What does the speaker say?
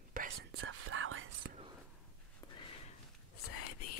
Presence of flowers. So the